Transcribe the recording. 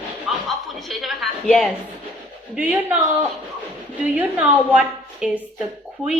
อ๋อพูดเฉยๆใช่ไหมคะ Yes. Do you know what is the queen?